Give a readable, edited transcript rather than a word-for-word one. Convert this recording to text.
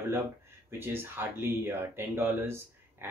Developed, which is hardly $10.